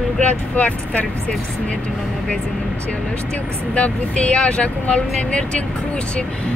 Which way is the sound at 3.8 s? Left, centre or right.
Left.